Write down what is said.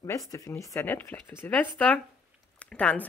Weste finde ich sehr nett, vielleicht für Silvester. Dann